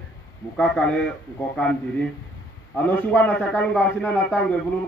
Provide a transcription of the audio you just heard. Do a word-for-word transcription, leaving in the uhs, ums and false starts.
mu ka kale nkoka ndi li. Ano oshigwana shaKalunga oshi na natango evululuko.